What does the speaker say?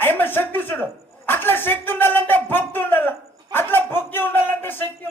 అయ్యమ్మ శక్తి చూడు. అట్లా శక్తి ఉండాలంటే భక్తి ఉండాల, అట్లా భక్తి ఉండాలంటే శక్తి.